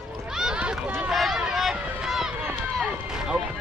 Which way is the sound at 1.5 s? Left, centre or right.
Centre.